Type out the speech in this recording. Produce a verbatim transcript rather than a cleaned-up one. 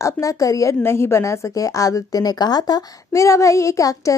अपना करियर नहीं बना सके। आदित्य ने कहा था, मेरा भाई एक एक्टर।